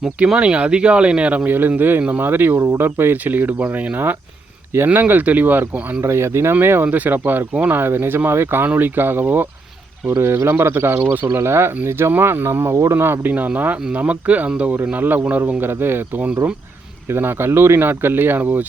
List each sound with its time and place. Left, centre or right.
0.3 s speech: right
1.5 s speech: right
6.0 s speech: right
6.8 s speech: right
10.1 s speech: right
11.9 s speech: right
13.3 s speech: right
15.6 s speech: right